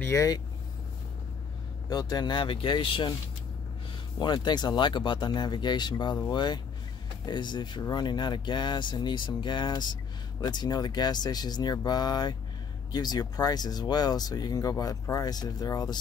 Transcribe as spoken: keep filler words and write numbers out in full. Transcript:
Eight, built-in navigation. One of the things I like about the navigation, by the way, is if you're running out of gas and need some gas, lets you know the gas station is nearby, gives you a price as well, so you can go by the price if they're all the